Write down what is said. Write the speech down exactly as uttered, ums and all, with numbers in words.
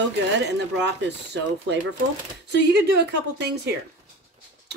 Good, and the broth is so flavorful. So you could do a couple things here.